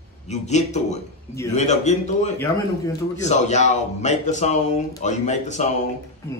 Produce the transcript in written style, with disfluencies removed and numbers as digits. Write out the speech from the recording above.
You get through it. Yeah. You end up getting through it? Yeah, I end up getting through it, yeah. So y'all make the song, or you make the song.